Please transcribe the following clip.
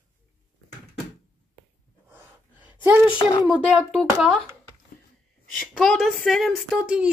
Следващия ми модел тука, Шкода.